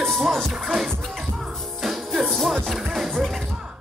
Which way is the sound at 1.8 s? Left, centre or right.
Centre.